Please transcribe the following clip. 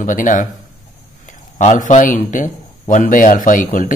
பார்த்தீங்கன்னா alpha into 1 by alpha equal to.